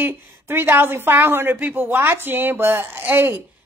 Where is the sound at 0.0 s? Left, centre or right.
Right.